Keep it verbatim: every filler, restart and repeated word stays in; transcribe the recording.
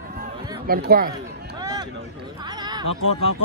Văn Khoa. Vào cột, vào cột.